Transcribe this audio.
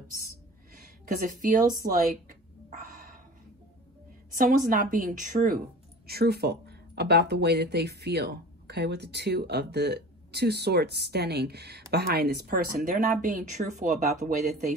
Because it feels like someone's not being truthful about the way that they feel, okay, with the two of the two swords standing behind this person. They're not being truthful about the way that they